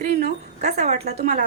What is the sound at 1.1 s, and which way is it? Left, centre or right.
Speech, right.